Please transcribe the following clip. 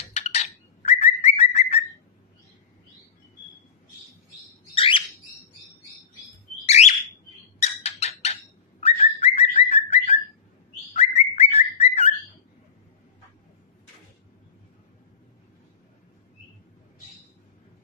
(no speech)